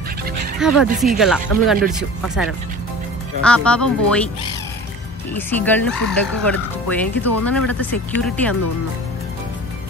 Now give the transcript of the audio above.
അപ്പോൾ അത് സീഗളാ, നമ്മൾ കണ്ടുപിടിച്ചു അവസാനം. ആ പാപ്പം പോയി, ഈ സീഗളിന് ഫുഡൊക്കെ കൊടുത്തിട്ട് പോയി. എനിക്ക് തോന്നുന്നു ഇവിടുത്തെ സെക്യൂരിറ്റി ആണെന്ന് തോന്നുന്നു.